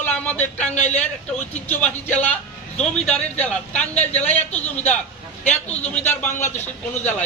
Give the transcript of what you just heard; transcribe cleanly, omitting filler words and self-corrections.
আমাদের টাঙ্গাইলের একটা ঐতিহ্যবাহী জেলা, জমিদারের জেলা। টাঙ্গাইল জেলায় এত জমিদার, এত জমিদার বাংলাদেশের কোনো জেলায়।